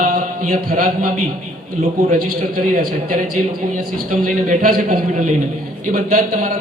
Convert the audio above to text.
અહીંયા થરાદમાં બી લોકો રજીસ્ટર કરી રહ્યા છે. અત્યારે જે લોકો અહીંયા સિસ્ટમ લઈને બેઠા છે, કોમ્પ્યુટર લઈને, એ બધા જ તમારા.